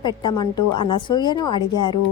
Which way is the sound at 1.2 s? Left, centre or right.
Centre.